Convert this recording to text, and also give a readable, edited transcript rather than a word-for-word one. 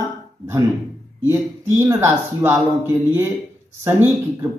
धनु, ये तीन राशि वालों के लिए शनि की कृपा।